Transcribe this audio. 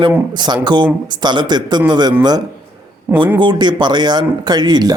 സംഘവും സ്ഥലത്തെത്തുന്നതെന്ന് മുൻകൂട്ടി പറയാൻ കഴിയില്ല.